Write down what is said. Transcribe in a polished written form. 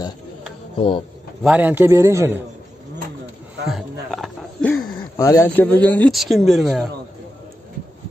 Xo'p, variantga bering shuni. Variantga bugun hech kim bermayapti.